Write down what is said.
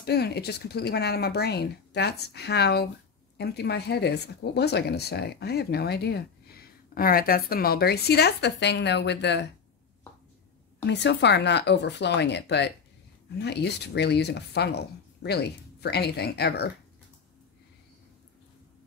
Spoon. It just completely went out of my brain. That's how empty my head is. Like, what was I going to say? I have no idea. All right, that's the mulberry. See, that's the thing, though, with the... I mean, so far I'm not overflowing it, but I'm not used to really using a funnel, really, for anything ever.